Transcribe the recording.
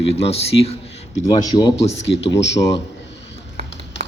Від нас всіх, під ваші оплески, тому що.